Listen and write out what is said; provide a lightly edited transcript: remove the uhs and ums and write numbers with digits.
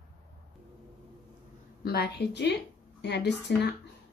እምበር ሕጂ ድስትና።